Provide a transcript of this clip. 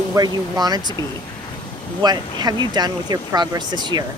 Where you wanted to be. What have you done with your progress this year?